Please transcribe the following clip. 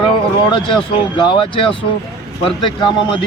रोडाचे असो, गावाचे असो, प्रत्येक कामामध्ये.